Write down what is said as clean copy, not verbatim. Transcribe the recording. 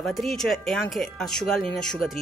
Lavatrice e anche asciugarli in asciugatrice.